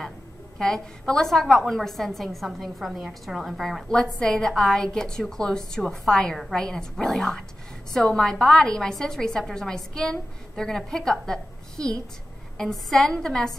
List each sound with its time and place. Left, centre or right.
0.6 s a woman's voice: centre